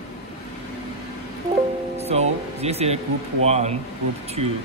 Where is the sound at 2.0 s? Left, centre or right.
Right.